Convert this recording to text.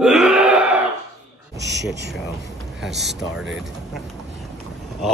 Shit show has started.